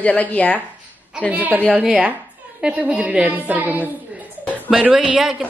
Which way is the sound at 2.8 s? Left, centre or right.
Centre.